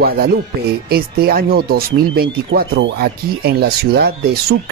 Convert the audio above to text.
Guadalupe este año 2024 aquí en la ciudad de Sucre.